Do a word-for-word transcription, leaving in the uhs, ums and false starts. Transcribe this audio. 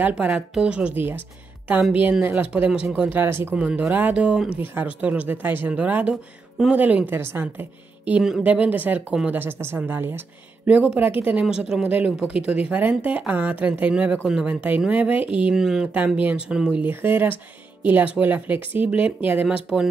Para todos los días. También las podemos encontrar así como en dorado, fijaros todos los detalles en dorado, un modelo interesante y deben de ser cómodas estas sandalias. Luego por aquí tenemos otro modelo un poquito diferente a treinta y nueve con noventa y nueve y también son muy ligeras y la suela flexible y además pone